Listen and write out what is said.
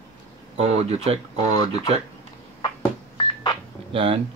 Audio check, audio check. Yan.